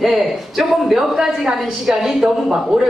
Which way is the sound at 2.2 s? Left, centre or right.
Centre.